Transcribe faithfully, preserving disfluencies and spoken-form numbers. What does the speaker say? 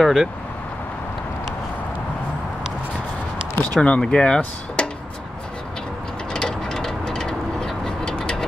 Start it. Just turn on the gas.